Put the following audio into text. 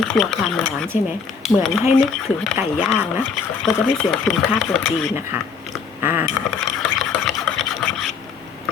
กลัวความร้อนใช่ไหม เหมือนให้นึกถึงไก่ย่างนะ ก็จะไม่เสียคุณค่าโปรตีนนะคะ